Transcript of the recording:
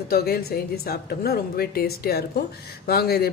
தொகையல் செஞ்சு சாப்பிட்டோம்னா ரொம்பவே டேஸ்டியாக இருக்கும். வாங்க இதை.